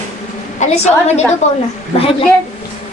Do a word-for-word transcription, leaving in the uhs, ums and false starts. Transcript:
आले शेवमध्ये डुबव ना बाहेर.